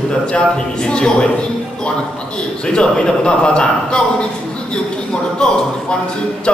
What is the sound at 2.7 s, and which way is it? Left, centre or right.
A man's voice, left.